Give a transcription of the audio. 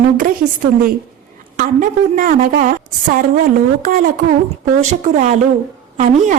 అనుగ్రహిస్తుంది. అన్నపూర్ణ అనగా సర్వలోకాలకు పోషకురాలు అని.